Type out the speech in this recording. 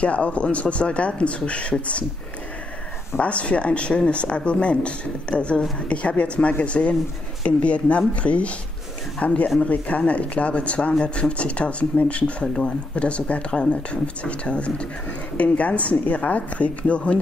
Ja auch unsere Soldaten zu schützen. Was für ein schönes Argument. Also ich habe jetzt mal gesehen, im Vietnamkrieg haben die Amerikaner, ich glaube, 250.000 Menschen verloren oder sogar 350.000. Im ganzen Irakkrieg nur